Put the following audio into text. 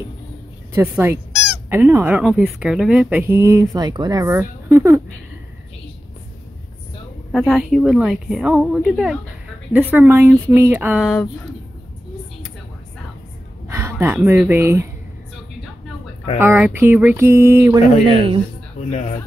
Just like, I don't know. I don't know if he's scared of it, but he's like, whatever. I thought he would like it. Oh, look at that. This reminds me of that movie. R.I.P. Ricky. What is his name? No.